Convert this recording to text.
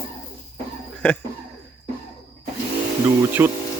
ดูชุด